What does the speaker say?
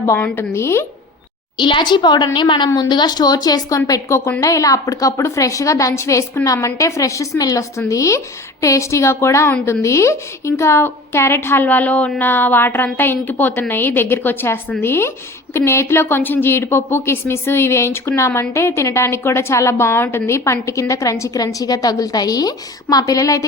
బాగుంటుంది. ఇలాచీ పౌడర్ని మనం ముందుగా స్టోర్ చేసుకొని పెట్టుకోకుండా ఇలా అప్పటికప్పుడు ఫ్రెష్గా దంచి వేసుకున్నామంటే ఫ్రెష్ స్మెల్ వస్తుంది, టేస్టీగా కూడా ఉంటుంది. ఇంకా క్యారెట్ హల్వాలో ఉన్న వాటర్ అంతా ఇంకిపోతున్నాయి, దగ్గరికి వచ్చేస్తుంది. ఇంకా నేతిలో కొంచెం జీడిపప్పు, కిస్మిస్ ఇవి వేయించుకున్నామంటే తినడానికి కూడా చాలా బాగుంటుంది. పంటి కింద క్రంచీ క్రంచీగా తగులుతాయి. మా పిల్లలైతే.